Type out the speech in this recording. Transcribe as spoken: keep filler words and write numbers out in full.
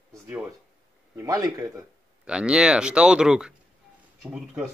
Сделать. Не маленькая это? Да не, что, друг? Чтобы тут.